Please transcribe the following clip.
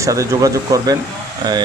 সাথে যোগাযোগ করবেন।